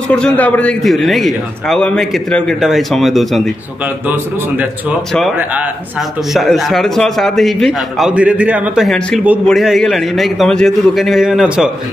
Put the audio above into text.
କରୁଛନ୍ତି, ତାପରେ ଯାଇକି ଥିଓରି, ନାଇଁ କି? ଆଉ ଆମେ କେତେଟାରୁ କେତେଟା ଭାଇ ସମୟ ଦଉଛନ୍ତି? ସକାଳ 10ରୁ ସନ୍ଧ୍ୟା 6। 6। 7। 6:30, 7 ହେଇବି। ଆଉ ଧୀରେ ଧୀରେ ଆମେ ତ ହ୍ୟାଣ୍ଡ ସ୍କିଲ୍ ବହୁତ ବଢ଼ିଆ ହେଇଗଲାଣି, ନାଇଁ କି? ତମେ ଯେହେତୁ ଦୋକାନୀ ଭାଇମାନେ ଅଛ।